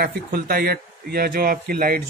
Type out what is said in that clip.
Traffic खुलता है या जो आपकी लाइट।